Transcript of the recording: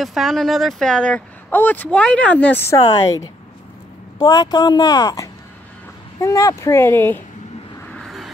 Found another feather. Oh, it's white on this side. Black on that. Isn't that pretty?